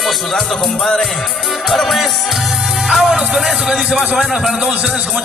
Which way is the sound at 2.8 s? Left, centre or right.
Centre.